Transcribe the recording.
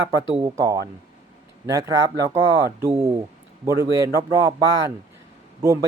ประตูก่อน นะครับ แล้วก็ดูบริเวณรอบๆบ้าน รวมไป